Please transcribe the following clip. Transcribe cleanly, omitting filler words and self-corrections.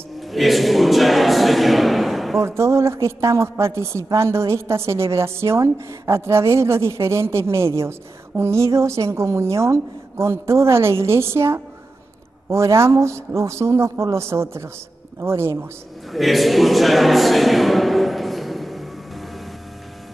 Escúchanos, Señor. Por todos los que estamos participando de esta celebración a través de los diferentes medios, unidos en comunión con toda la Iglesia, oramos los unos por los otros. Oremos. Escúchanos, Señor.